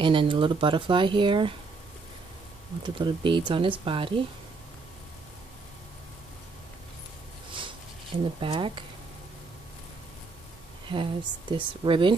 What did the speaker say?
And then the little butterfly here with the little beads on his body. In the back has this ribbon.